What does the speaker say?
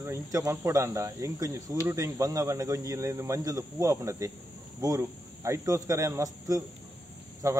ಇಂಚ ಮಲ್ಪೊಡಾಂಡ ಎಂಕೊಂಜಿ ಸೂರುಟು ಎಂಕ್ ಬಂಗ ಬಣ್ಣಗ ಒಂಜಿ ಮಂಜುದ ಹೂವು ಆಪುಂಡತೆ ಬೂರು ಐಟೋಸ್ಕರ ಏನ್ ಮಸ್ತ್. ಸಫರ್.